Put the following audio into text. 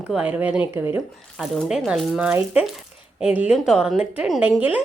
നമുക്ക് വയറുവേദനയൊക്കെ വരും. അതുകൊണ്ട് നന്നായിട്ട് എല്ലാം തുറന്നിട്ടുണ്ടെങ്കിൽ.